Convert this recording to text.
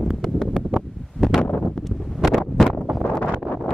(no speech)